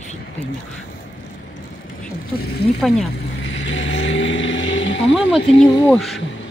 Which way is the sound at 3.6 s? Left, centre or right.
Left.